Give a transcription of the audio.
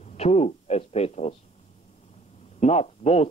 Tu es Petrus. Not vos.